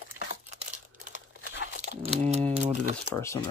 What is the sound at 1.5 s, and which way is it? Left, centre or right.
Crumpling, left.